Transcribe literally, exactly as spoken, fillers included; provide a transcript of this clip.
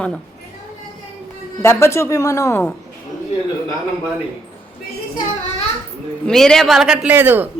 మను దెబ్బ చూపి మను. మీరే పలకట్లేదు.